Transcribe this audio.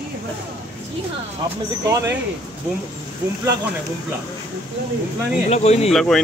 आप में से कौन है? बुम्पला कौन है? बुम्पला, बुम्पला नहीं है? कोई नहीं। कोई।